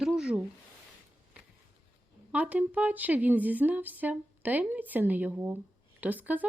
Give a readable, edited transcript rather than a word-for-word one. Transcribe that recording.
Дружу. А тим паче він зізнався, таємниця не його, то сказав.